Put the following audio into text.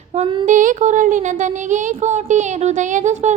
ಒಂದೇ ಕೊರಳಿನ ದನಿಗೆ ಕೋಟಿ ಹೃದಯದ.